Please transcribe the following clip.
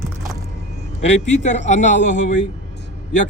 Репітер аналоговий, як